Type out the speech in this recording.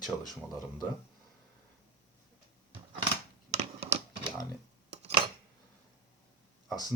Çalışmalarımda. Yani aslında.